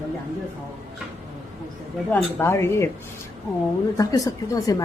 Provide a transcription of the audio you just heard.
여기 앉아서 보고 있어요. 네덜란드 말이 오늘도 학교에서 교장선생님.